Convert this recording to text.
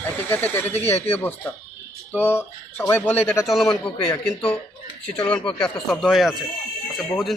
একই ক্ষেত্রে টেটে দিকে একই অবস্থা। তো সবাই বলে এটা একটা চলমান প্রক্রিয়া, কিন্তু সেই চলমান প্রক্রিয়া আজকে স্তব্ধ হয়ে আছে। আজকে বহুদিন।